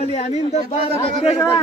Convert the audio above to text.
हामी त 12।